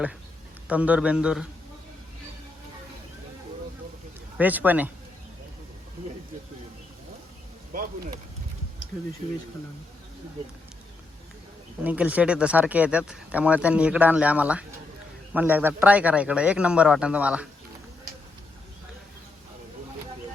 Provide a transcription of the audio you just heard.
Tandoor Bendur veg पण आहे. त्या दिवशी व्हेज खाल्ला. निखिल शेट इथं सारखे येतात, त्यामुळे त्यांनी इकडं आणले आम्हाला. म्हणले एकदा ट्राय करा इकडं, एक नंबर वाटेल तुम्हाला.